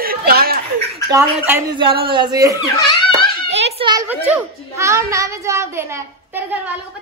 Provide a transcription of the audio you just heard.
कहाँ का चाइनीज गाना तो वैसे ही। एक सवाल पूछूं? हाँ और ना में जवाब देना है। तेरे घर वालों को।